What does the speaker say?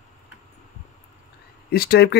इस टाइप के।